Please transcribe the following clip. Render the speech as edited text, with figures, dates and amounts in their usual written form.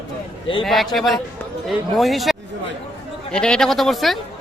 এই একেবারে মহিষ। এটা কত পড়ছে?